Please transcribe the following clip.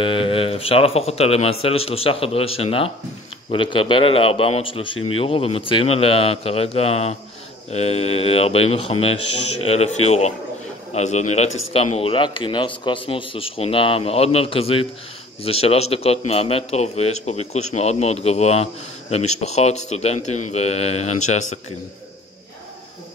אפשר להפוך אותה למעשה לשלושה חדרי שינה ולקבל עליה 430 יורו, ומציעים עליה כרגע 45 אלף יורו. אז זו נראית עסקה מעולה, כי נאוס קוסמוס זו שכונה מאוד מרכזית, זה 3 דקות מהמטרו ויש פה ביקוש מאוד מאוד גבוה למשפחות, סטודנטים ואנשי עסקים.